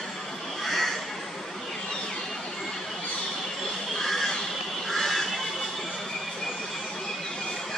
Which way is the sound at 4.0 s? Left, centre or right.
Centre.